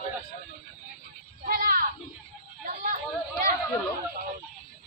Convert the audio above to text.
কি হলো?